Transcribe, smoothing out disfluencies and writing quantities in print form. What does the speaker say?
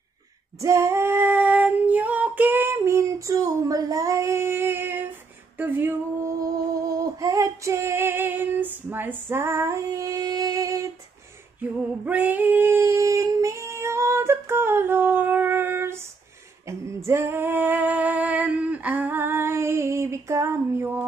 Then you came into my life, the view had changed my sight. You bring me all the colors, and then I become yours.